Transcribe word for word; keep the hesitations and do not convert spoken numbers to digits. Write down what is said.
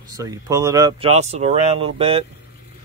So you pull it up, jostle it around a little bit.